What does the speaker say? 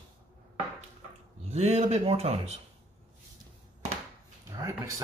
A little bit more Tony's. All right, mix